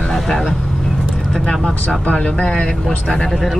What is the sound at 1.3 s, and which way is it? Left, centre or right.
Speech, centre.